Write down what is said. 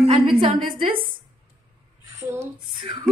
And which sound is this? C.